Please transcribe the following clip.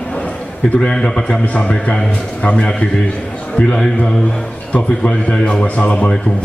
Itulah yang dapat kami sampaikan. Kami akhiri. Billahi taufik wal hidayah. Wassalamualaikum.